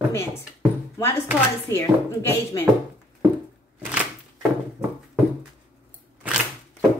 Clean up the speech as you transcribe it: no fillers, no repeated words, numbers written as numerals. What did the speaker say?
Why this card is here? Engagement.